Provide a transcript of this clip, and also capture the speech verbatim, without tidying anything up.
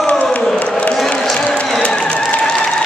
We have a champion.